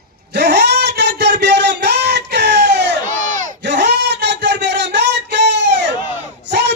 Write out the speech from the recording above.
Johar doctor BR Ambedkar, Johar doctor BR Ambedkar.